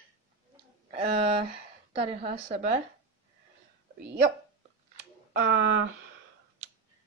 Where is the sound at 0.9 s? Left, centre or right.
Right.